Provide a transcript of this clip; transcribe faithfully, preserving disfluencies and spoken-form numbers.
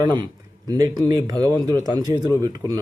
మరణం రెండింటినీ భగవంతుడు తన చేతిలో పెట్టుకున్నాడు.